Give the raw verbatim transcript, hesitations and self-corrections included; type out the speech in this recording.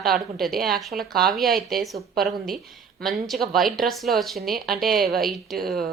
ఆడుకుంటుంది. యాక్చువల్గా కావ్య అయితే సూపర్గా ఉంది, మంచిగా వైట్ డ్రెస్లో వచ్చింది. అంటే వైట్.